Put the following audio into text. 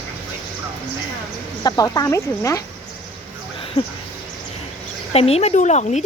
แต่เป๋าตาไม่ถึงนะ แต่มีมาดูหลอกนี้